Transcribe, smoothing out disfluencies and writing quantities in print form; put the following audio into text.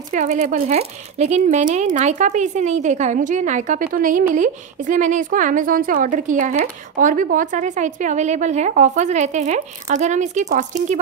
पे अवेलेबल है, लेकिन मैंने नायका पे इसे नहीं देखा है। मुझे ये नायका पे तो नहीं मिली, इसलिए मैंने इसको अमेजोन से ऑर्डर किया है। और भी बहुत सारे साइट्स पे अवेलेबल है, ऑफर्स रहते हैं। अगर हम इसकी कॉस्टिंग की